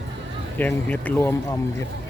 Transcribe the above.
แกงเห็ดรวมอ่อมเห็ด